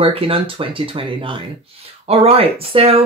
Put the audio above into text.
Working on 2029. All right, so